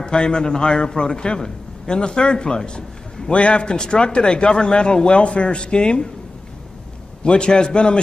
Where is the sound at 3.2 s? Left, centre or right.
Left.